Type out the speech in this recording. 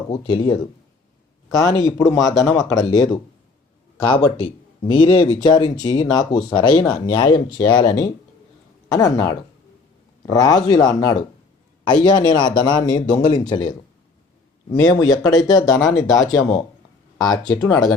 తెలియదు. కానీ ఇప్పుడు మా ధనం అక్కడ లేదు. కాబట్టి మీరే విచారించి నాకు సరైన న్యాయం చేయాలని అని అన్నాడు. రాజు ఇలా అన్నాడు, అయ్యా, నేను ఆ ధనాన్ని దొంగిలించలేదు. మేము ఎక్కడైతే ధనాన్ని దాచామో ఆ చెట్టును అడగండి.